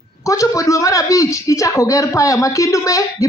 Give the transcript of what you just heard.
Kochopo dwe mar 5 ichako ger paya ma Kendu Bay gi.